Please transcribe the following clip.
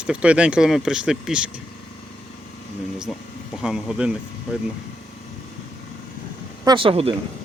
В той день, коли ми прийшли пішки. Не знаю, погано годинник видно. Перша година.